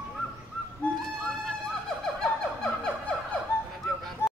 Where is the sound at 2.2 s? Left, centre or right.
Centre.